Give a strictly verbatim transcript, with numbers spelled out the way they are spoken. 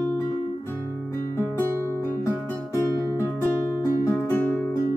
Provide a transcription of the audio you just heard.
(no speech)